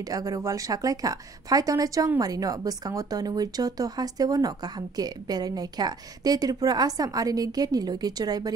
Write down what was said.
Agarwal saklaikha phaitongnai chongmari no bwskango tonwi joto hasteo no kahamkhe berai naikha tei Tripura Assam arini gate ni logi Churaibari.